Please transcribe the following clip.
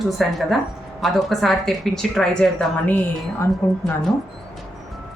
చూశాను కదా, అదొక్కసారి తెప్పించి ట్రై చేద్దామని అనుకుంటున్నాను.